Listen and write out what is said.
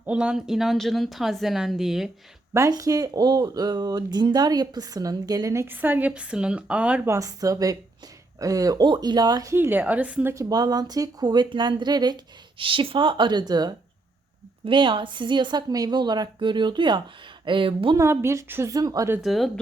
Olan inancının tazelendiği, belki o dindar yapısının, geleneksel yapısının ağır bastığı ve o ilahiyle arasındaki bağlantıyı kuvvetlendirerek şifa aradığı veya sizi yasak meyve olarak görüyordu ya, buna bir çözüm aradığı.